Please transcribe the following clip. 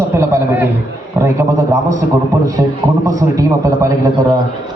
आपल्याला पाहायला मिळते, कारण एका बाजूला ग्रामस्थ कोंडपसुरे टीम आपल्याला पाहायला गेलं तर.